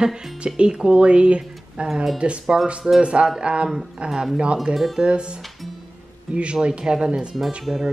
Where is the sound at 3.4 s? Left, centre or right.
Right.